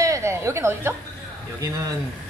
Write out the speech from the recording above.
네, 여긴 어디죠? 여기는